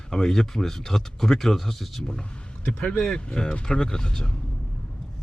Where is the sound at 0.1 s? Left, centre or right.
Centre.